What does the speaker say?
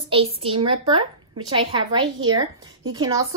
A steam ripper, which I have right here. You can also